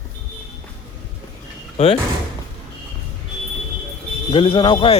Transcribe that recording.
होय, गलीचं नाव काय?